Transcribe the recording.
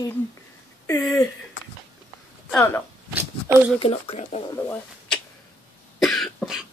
I don't know. I was looking up crap. I don't know why.